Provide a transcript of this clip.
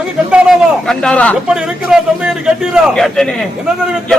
கண்டாராவா? கண்டாரா? எப்படி இருக்கிறார் தந்தை என்று கேட்டீரா? கேட்டேனே. என்ன தெரிவித்தார்?